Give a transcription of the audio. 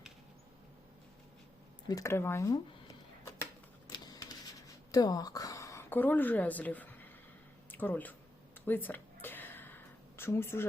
Відкриваємо. Так, король жезлів. Король, лицар. Чомусь уже.